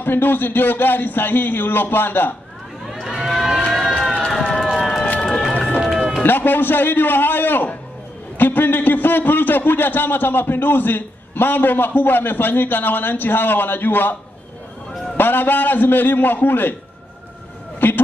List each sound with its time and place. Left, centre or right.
0.0 s a man's voice: left
3.2 s a sound: centre
4.3 s run: centre
6.2 s a man's voice: left
15.1 s a man's voice: left
17.7 s a sound: left